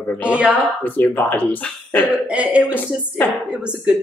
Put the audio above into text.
Over me. Yeah. With your bodies. It was just, it was a good